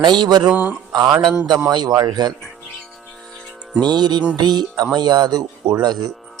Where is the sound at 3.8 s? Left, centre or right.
Right.